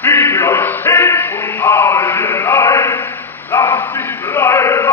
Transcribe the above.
Ich bin euch stets und ich habe hier nein, lasst mich bleiben.